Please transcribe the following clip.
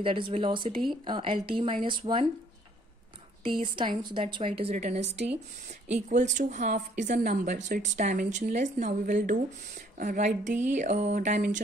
That is velocity, Lt minus 1, t is time, so that's why it is written as t, equals to half is a number, so it's dimensionless. Now we will do write the dimension.